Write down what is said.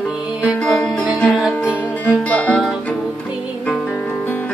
Huwag na nating paabutin.